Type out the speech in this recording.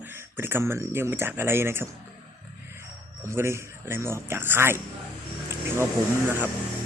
พฤติกรรมมันเนื่องมาจากอะไรนะครับ ผมก็เลยไล่มาออกจากค่าย เพียงว่าผมนะครับ